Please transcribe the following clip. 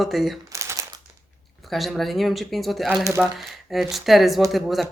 W każdym razie nie wiem, czy 5 zł, ale chyba 4 zł było za